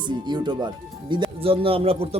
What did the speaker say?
YouTuber বিদার জন্য আমরা প্রথম।